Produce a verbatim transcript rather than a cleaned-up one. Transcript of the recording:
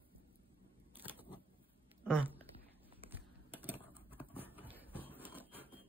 うん。